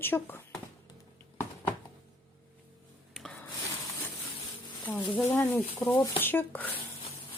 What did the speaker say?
Так, зелений кропчик.